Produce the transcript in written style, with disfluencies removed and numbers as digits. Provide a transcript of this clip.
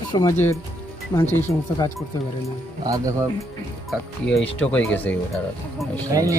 সমাজের মানুষ এই সমস্ত কাজ করতে পারে না। আর দেখো, ইয়ে স্ট্রোক হয়ে গেছে ওটার।